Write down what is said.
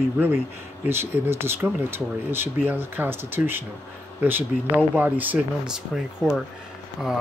Really, it is discriminatory. It should be unconstitutional. There should be nobody sitting on the Supreme Court.